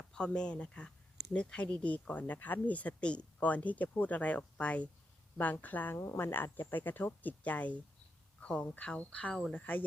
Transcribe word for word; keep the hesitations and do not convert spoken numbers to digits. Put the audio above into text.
พ่อแม่นะคะ นึกให้ดีๆก่อนนะคะ มีสติก่อนที่จะพูดอะไรออกไป บางครั้งมันอาจจะไปกระทบจิตใจ ของเขาเข้านะคะ